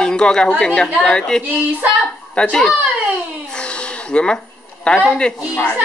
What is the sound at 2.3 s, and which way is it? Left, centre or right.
Speech, centre.